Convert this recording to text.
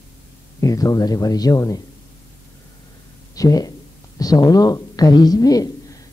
Il dono delle guarigioni. Cioè sono carismi.